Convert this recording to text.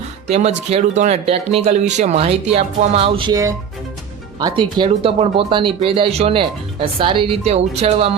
તેમજ ખેડૂતોને ટેકનિકલ વિશે માહિતી આપવામાં આવશે. આથી ખેડૂતો પણ પોતાની પેદાશોને સારી રીતે ઉછેરવા.